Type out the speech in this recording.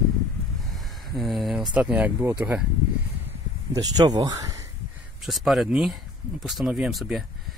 Ostatnio jak było trochę deszczowo przez parę dni, postanowiłem sobie